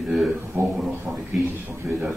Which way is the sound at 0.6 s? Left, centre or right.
Right.